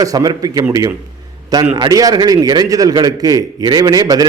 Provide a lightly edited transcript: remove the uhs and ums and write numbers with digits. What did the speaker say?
சமர்ப்பிக்க முடியும். தன் அடியார்களின் இறைஞ்சுதல்களுக்கு இறைவனே பதில்.